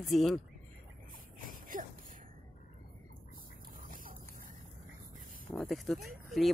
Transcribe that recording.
День. Вот их тут хлеб.